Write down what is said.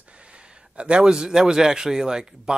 That was actually like